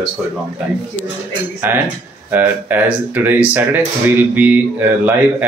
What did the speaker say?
For a long time. Thank you. And as today is Saturday, we'll be live.